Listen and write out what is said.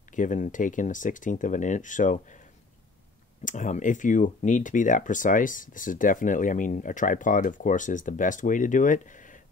Given and taken a 16th of an inch. So if you need to be that precise, this is definitely, I mean, a tripod, of course, is the best way to do it.